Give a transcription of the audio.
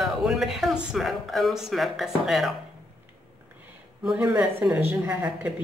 والملحه نص معلقه صغيرة. المهم تنعجنها هكا.